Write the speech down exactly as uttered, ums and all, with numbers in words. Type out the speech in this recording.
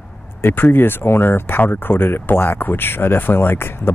A previous owner powder coated it black, which I definitely like the